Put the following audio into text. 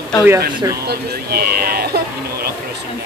Oh yeah, sure. Yeah. You know what? I'll throw some.